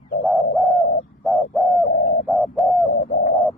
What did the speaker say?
(no speech)